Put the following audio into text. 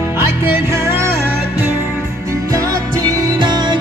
I can hurt you, nothing I.